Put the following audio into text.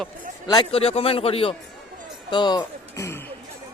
Like করিও, comment করিও। তো।